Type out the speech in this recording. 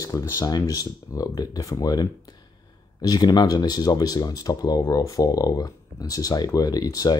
Basically the same, just a little bit different wording. As you can imagine, this is obviously going to topple over or fall over, and this is how you'd word it. You'd say,